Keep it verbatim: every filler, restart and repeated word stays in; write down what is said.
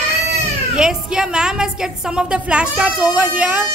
Yes, here ma'am has kept some of the flashcards over here.